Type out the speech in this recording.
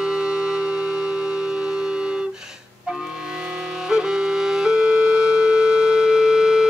(no speech)